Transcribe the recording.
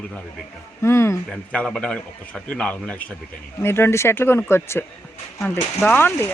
350 పెట్టాం. ఎంత చాలా పడ్డా ఒక షర్ట్ 400 ఎక్స్ట్రా పెట్టాను. మీరు రెండు షర్ట్లు కొనుక్కోవచ్చు. అంతే, బాగుంది.